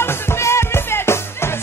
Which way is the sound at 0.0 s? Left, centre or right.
Left.